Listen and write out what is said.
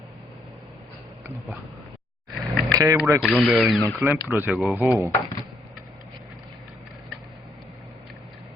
끊어봐. 케이블에 고정되어 있는 클램프를 제거 후.